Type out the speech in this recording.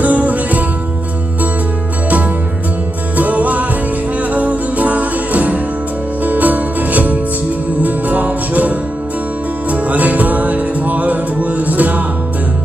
The rain, though I held in my hands the key to all joy, honey, my heart was not meant.